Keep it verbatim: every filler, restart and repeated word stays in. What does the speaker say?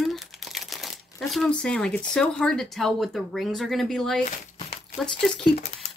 That's what I'm saying. Like, it's so hard to tell what the rings are gonna be like. Let's just keep,